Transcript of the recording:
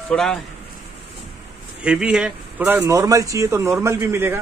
थोड़ा हेवी है, थोड़ा नॉर्मल चाहिए तो नॉर्मल भी मिलेगा।